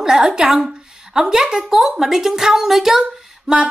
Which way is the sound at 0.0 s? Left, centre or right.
Centre.